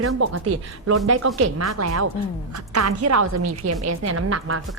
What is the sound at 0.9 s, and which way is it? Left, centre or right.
A woman's voice, right.